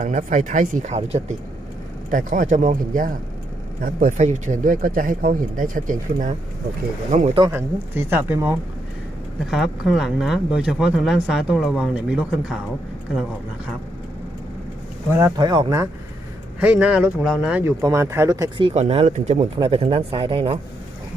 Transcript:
นะไฟท้ายสีขาวจะติด แต่เขาอาจจะมองเห็นยาก นะเปิดไฟฉุกเฉินด้วยก็จะให้เขาเห็นได้ชัดเจนขึ้นนะโอเคเดี๋ยวน้องหมูต้องหันศีรษะไปมอง นะครับ ข้างหลังนะ โดยเฉพาะทางด้านซ้ายต้องระวังเนี่ยมีรถคันขาวกำลังออกนะครับ เวลาถอยออกนะ ให้หน้ารถของเรานะ อยู่ประมาณท้ายรถแท็กซี่ก่อนนะเราถึงจะหมุนพวงมาลัยไปทางด้านซ้ายได้เนาะ